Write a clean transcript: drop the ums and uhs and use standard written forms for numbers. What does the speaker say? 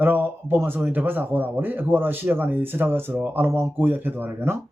အဲ့တော့ပုံမှန်ဆိုရင်တစ်ပတ်စာဟောတာပေါ့လေ။အခုကတော့8ရက်ကနေ16ရက်ဆိုတော့အားလုံးပေါင်း9ရက်ဖြစ်သွားတယ်ဗျာနော်။